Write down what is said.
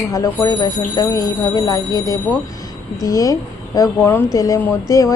ভালো করে বেসনটা আমি এইভাবে লাগিয়ে দেব। দিয়ে গরম তেলের মধ্যে এবার।